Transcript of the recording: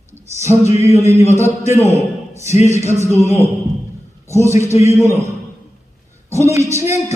34年にわたっての政治活動の功績というもの、この1年間。